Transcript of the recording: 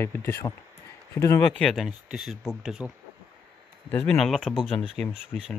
With this one. If it doesn't work here, then this is bugged as well. There's been a lot of bugs on this game recently.